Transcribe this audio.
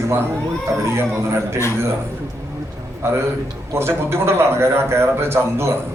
Cinema അഭിനയിക്കാൻ പോകുന്ന letter എഴുതിയതാണ്. അത് കുറച്ച് ബുദ്ധിമുട്ടുള്ളതാണ്. കാര്യം ആ ക്യാരക്ടർ ചന്തുവാണ്.